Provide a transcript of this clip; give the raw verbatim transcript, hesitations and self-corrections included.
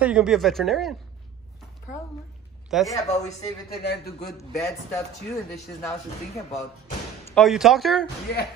You're gonna be a veterinarian? Probably. That's Yeah, but we say veterinarian do good, bad stuff too, and then she's now she's thinking about. Oh, you talked to her? Yeah.